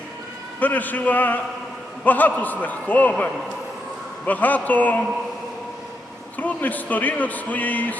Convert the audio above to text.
Пережила багато знехтовань, багато трудних сторінок своєї.